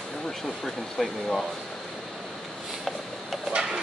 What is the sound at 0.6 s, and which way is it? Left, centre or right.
Speech, centre.